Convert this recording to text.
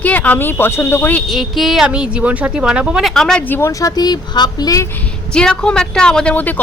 আমি পছন্দ করি, একে আমি জীবনসাথী বানাবো। মানে আমরা জীবনসাথী ভাবলে যেরকম একটা আমাদের মধ্যে।